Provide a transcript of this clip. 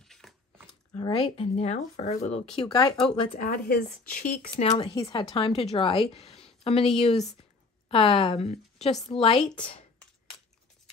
All right, and now for our little cute guy. Oh, let's add his cheeks now that he's had time to dry. I'm going to use just light